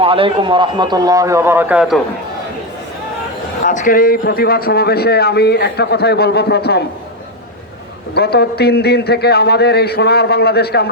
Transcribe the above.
আলাইকুম রহমতুল্লাহ বারাকাতুহু। আজকের এই প্রতিবাদ সমাবেশে আমি একটা কথাই বলবো। প্রথম, গত 3 দিন থেকে আমাদের এই সোনার বাংলাদেশকে আমরা